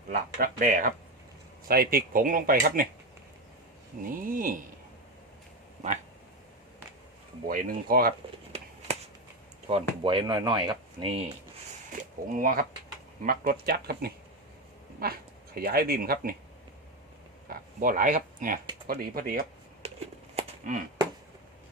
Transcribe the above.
ลาบดักแด้ครับ ใส่พริกผงลงไปครับนี่ นี่ มา กระบวยหนึ่งพอครับ ช้อนกระบวยน้อยๆครับ นี่ ผงนัวครับ มักรสจัดครับนี่ มาขยายดินครับนี่ ครับบ่หลายครับเนี่ยพอดีพอดีครับ